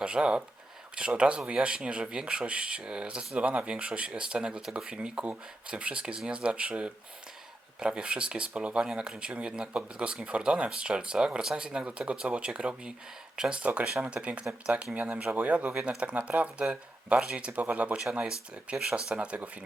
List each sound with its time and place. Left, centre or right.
0.0 s speech: centre
18.0 s speech: centre